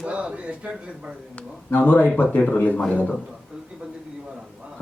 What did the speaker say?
ಎಷ್ಟು ರಿಲೀಸ್ ಮಾಡಿದ್ರಿ ನೀವು? ನಾವು 120 ಥಿಯೇಟ್ರ್ ರಿಲೀಸ್ ಮಾಡಿರೋದು. ಕಲ್ಕಿ ಬಂದಿದ್ದು ಈ ವಾರ ಅಲ್ವಾ?